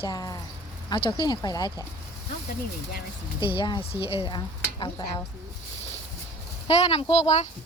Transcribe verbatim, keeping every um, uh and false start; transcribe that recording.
จ้า เอาเจ้าขึ้นให้ข่อยหลายแท้ เอ้าก็นี่เลยย่างละสี ตีย่างสีเออเอาเอาก็เอา เฮ้ยเอาน้ำโคกวะ